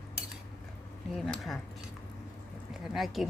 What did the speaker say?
นี่นะคะ เห็นไหมคะน่ากิน